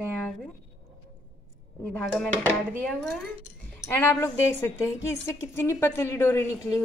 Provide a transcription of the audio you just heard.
यहाँ से ये धागा मैंने काट दिया हुआ है एंड आप लोग देख सकते हैं कि इससे कितनी पतली डोरी निकली।